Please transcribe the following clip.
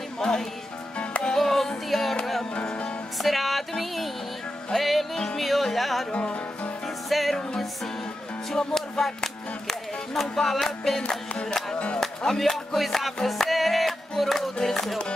Mais. Bom dia, Ramos, que será de mim? Eles me olharam, disseram-me assim: se o amor vai porque quer, não vale a pena chorar. A melhor coisa a fazer é por outro seu.